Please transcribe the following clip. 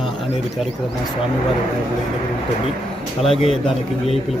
అనేది కార్యక్రమం స్వామివారి గుడి దగ్గర ఉంటుంది. అలాగే దానికి విఐపీలు.